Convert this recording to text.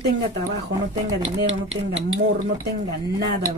Tenga trabajo, no tenga dinero, no tenga amor, no tenga nada.